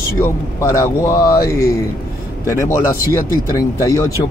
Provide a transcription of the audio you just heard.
Paraguay. Tenemos las 7:38.